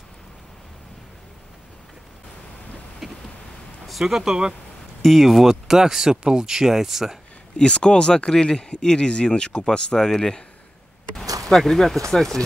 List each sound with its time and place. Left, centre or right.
3.0 s a sound: centre
4.0 s speech: centre
5.0 s speech: centre
7.5 s speech: left; by 12.4 s centre